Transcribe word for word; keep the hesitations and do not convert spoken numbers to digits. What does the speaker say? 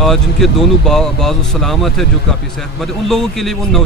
जिनके दोनों बाजू सलामत है, जो काफ़ी सेहतमंद है, उन लोगों के लिए, उन।